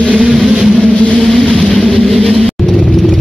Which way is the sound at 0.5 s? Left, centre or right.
Right.